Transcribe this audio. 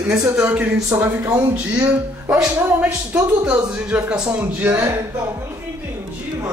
Nesse hotel aqui a gente só vai ficar um dia. Eu acho que normalmente todos os hotéis a gente vai ficar só um dia, né? É, então, pelo que eu entendi, mano.